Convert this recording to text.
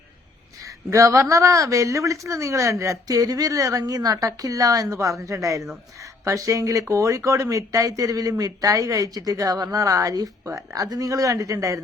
ഗവർണറെ വെല്ലുവിളിച്ചത് നിങ്ങൾ കണ്ടില്ല, തെരുവിലിറങ്ങി നടക്കില്ല എന്ന് പറഞ്ഞിട്ടുണ്ടായിരുന്നു. പക്ഷേങ്കിൽ കോഴിക്കോട് മിഠായി തെരുവിൽ മിഠായി കഴിച്ചിട്ട് ഗവർണർ ആരിഫ്, അത് നിങ്ങൾ കണ്ടിട്ടുണ്ടായിരുന്നു.